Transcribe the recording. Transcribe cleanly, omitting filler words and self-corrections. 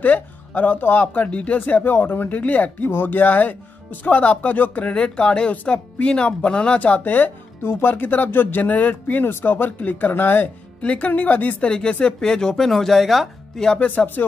और तो आपका डिटेल्स यहाँ पे ऑटोमेटिकली एक्टिव हो गया है। उसके बाद आपका जो क्रेडिट कार्ड है उसका पिन आप बनाना चाहते हैं तो ऊपर की तरफ जो जनरेट पिन उसका ऊपर क्लिक करना है। क्लिक करने के बाद इस तरीके से पेज ओपन हो जाएगा। तो यहाँ पे सबसे